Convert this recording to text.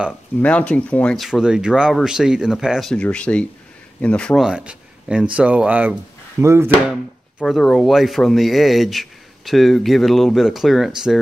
mounting points for the driver's seat and the passenger seat in the front. And so I moved them further away from the edge to give it a little bit of clearance there.